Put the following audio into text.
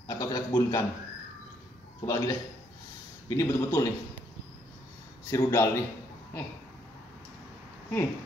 Atau kita kebunkan. Coba lagi deh. Ini betul-betul nih si rudal nih.